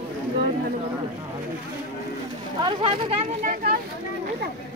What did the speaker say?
अरू।